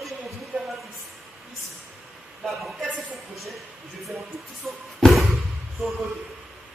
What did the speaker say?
Mon genou vers ma cuisse, ici. Là, pour casser son crochet, je vais faire un tout petit saut sur le côté.